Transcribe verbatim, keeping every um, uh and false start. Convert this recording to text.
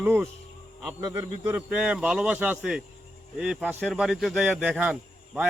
মানুষ, আপনাদের ভিতরে প্রেম ভালোবাসা আছে, এই পাশের বাড়িতে যাইয়া দেখান ভাই।